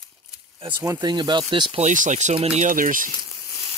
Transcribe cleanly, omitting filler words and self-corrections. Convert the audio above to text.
That's one thing about this place, like so many others.